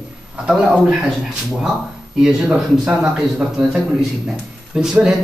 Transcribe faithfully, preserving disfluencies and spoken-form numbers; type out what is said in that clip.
عطاونا أول حاجة نحسبوها هي جذر خمسة ناقص جذر ثلاثة كل أس اثنان. بالنسبة لهاد.